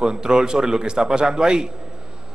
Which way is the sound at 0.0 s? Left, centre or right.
Right.